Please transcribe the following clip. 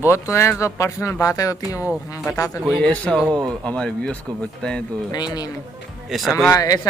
वो तो है तो पर्सनल बातें होती हैं, वो हम बताते नहीं। कोई ऐसा हो हमारे व्यूअर्स को बताएं तो। नहीं नहीं नहीं, ऐसा कोई ऐसा।